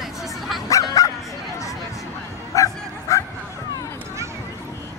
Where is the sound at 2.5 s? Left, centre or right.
Left.